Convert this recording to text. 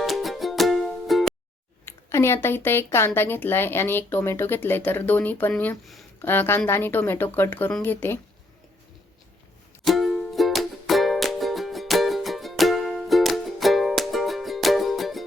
आणि आता इथं एक कांदा घेतला आहे आणि एक टोमॅटो घेतला आहे, तर दोन्ही पण मी कांदा आणि टोमॅटो कट करून घेते.